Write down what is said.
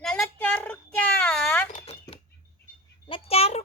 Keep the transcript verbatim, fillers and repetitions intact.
นั่นละจ้าลูกจ๋า นะจ้าลูก.